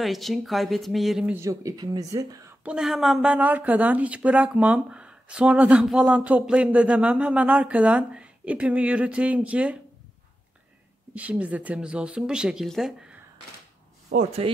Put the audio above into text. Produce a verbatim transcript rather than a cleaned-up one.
İçin kaybetme yerimiz yok ipimizi. Bunu hemen ben arkadan hiç bırakmam. Sonradan falan toplayayım da demem. Hemen arkadan ipimi yürüteyim ki işimiz de temiz olsun. Bu şekilde ortaya.